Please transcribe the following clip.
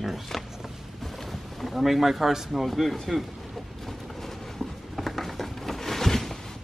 I make my car smell good too.